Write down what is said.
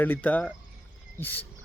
ಆಡಳಿತ.